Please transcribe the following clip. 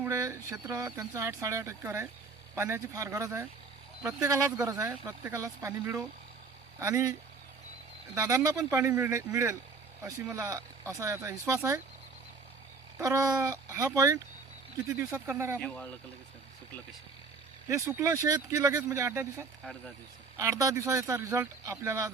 मुळे क्षेत्र त्यांचं 8-8.5 एकर आहे. पाण्याची फार गरज आहे, प्रत्येकालाच गरज आहे, प्रत्येकालाच पाणी मिळो आणि दादांना पण पाणी मिळेल अशी मला असा याचा विश्वास आहे. तर हा पॉईंट किती दिवसात करणार आहे आपण? हे वाळलं का लगेच, सुकलं कशी? हे सुकलं शेत की लगेच, म्हणजे 8-10 दिवसात? 8-10 दिवसात. 8-10 दिवसात याचा रिझल्ट आपल्याला.